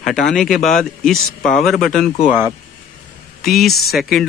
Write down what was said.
हटाने के बाद इस पावर बटन को आप 30 सेकंड।